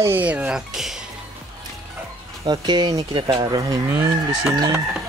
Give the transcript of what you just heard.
Air. Oke. Oke, ini kita taruh ini di sini.